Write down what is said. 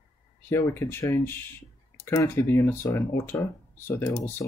Here we can change, currently the units are in auto, so they will select.